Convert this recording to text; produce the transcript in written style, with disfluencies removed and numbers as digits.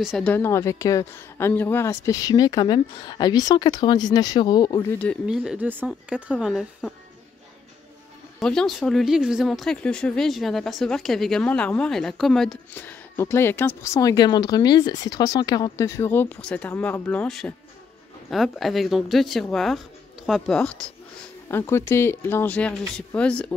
Ça donne avec un miroir aspect fumé quand même à 899 € au lieu de 1289. Je reviens sur le lit que je vous ai montré avec le chevet. Je viens d'apercevoir qu'il y avait également l'armoire et la commode. Donc là, il y a 15% également de remise. C'est 349 € pour cette armoire blanche. Hop, avec donc deux tiroirs, trois portes. Un côté lingère, je suppose.